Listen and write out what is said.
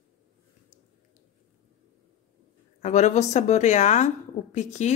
Agora eu vou saborear o piqui.